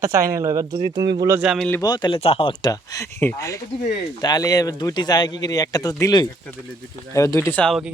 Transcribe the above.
একটা চাই নিলো, এবার যদি তুমি বলো যে আমি নিবো তাহলে চাও একটা। তাহলে তো দিবেই। তাহলে এবার দুইটি চাই কি করি, একটা তো দিলই, একটা দিলে দুটি। এবার দুইটি চাও কি।